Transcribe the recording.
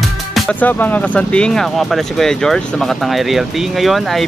What's up mga kasanting? Ako nga pala si Kuya George sa Macatangay Realty. Ngayon ay